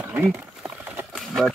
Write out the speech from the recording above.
But.